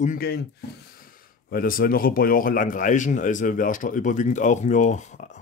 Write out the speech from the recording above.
umgehen, weil das soll noch ein paar Jahre lang reichen. Also werde ich da überwiegend auch mir